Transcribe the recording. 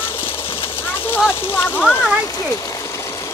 आगू हो तू, आगू। हां है छियै।